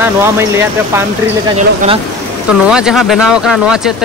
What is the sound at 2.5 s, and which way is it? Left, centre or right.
Speech, centre.